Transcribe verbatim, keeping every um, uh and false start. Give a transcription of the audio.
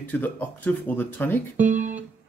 To the octave or the tonic.